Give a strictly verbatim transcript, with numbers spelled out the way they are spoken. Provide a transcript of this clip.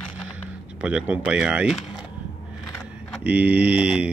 Você pode acompanhar aí. E